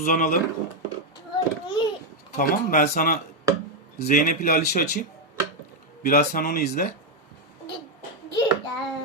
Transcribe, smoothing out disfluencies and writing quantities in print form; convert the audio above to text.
Uzanalım. Tamam, ben sana Zeynep ile Aliş'i açayım. Biraz sen onu izle.